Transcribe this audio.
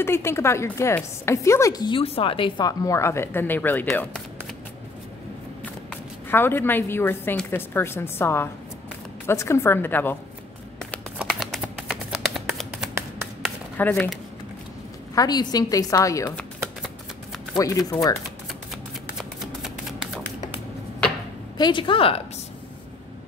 Did they think about your gifts? I feel like you thought they thought more of it than they really do. How did my viewer think this person saw? Let's confirm the devil. How do you think they saw you? What you do for work? Page of Cups.